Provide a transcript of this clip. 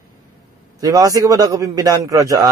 Terima kasih kepada kepimpinan kerajaan.